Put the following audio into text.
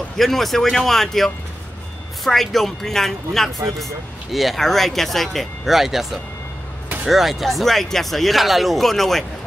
You know, so when you want your fried dumpling and knock fix, yeah. Right, yes, right there. Right, yes, sir. Right, yes, sir. Right, yes, sir. You don't have to go nowhere.